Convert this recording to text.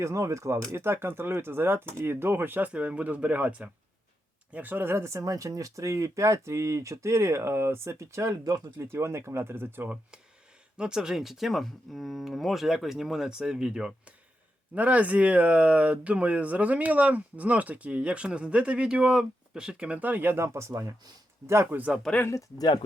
І знову відклали. І так контролюєте заряд, і довго, щасливо він буде зберігатися. Якщо розрядиться менше, ніж 3,5, 3,4, це печаль, дохнуть літіонні акумулятори за цього. Ну, це вже інша тема. Може, якось зніму на це відео. Наразі, думаю, зрозуміло. Знову ж таки, якщо не знайдете відео, пишіть коментар, я дам посилання. Дякую за перегляд, дякую.